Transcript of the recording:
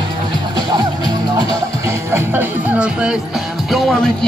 In her face. Don't worry, Ricky.